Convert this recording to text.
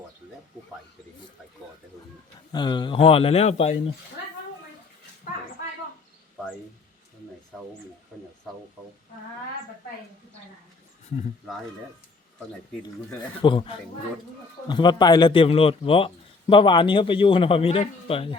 อดแล้วผู้ไปก็ได้ผู้ไปก่อนแต่หึง เออ ฮอดแล้วแล้วไปนะ ป้าก็ไปบ่ ไป เขาไหนเซา เขาอยากเซาเขา ป้า บัดไปคือไปหลาย หลายแล้ว เขาไหนกินแล้ว โอ้ เต็มรถ บัดไปแล้วเต็มรถบ่ บ่าวานนี้เขาไปอยู่นะ มีได้ไป